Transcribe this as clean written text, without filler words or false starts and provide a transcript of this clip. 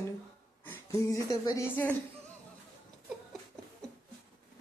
Você tá parecendo.